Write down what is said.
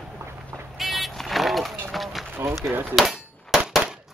Oh, okay, I see.